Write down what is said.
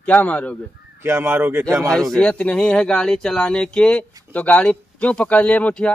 क्या मारोगे? क्या मारोगे, क्या मारोगे? हैसियत नहीं है गाड़ी चलाने की तो गाड़ी क्यों पकड़ लिए मुठिया?